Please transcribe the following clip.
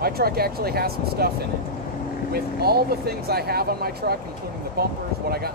My truck actually has some stuff in it. With all the things I have on my truck, including the bumpers, what I got